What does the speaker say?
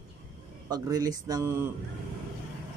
Pag-release ng